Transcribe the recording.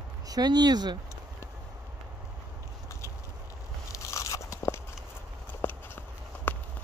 Еще ниже.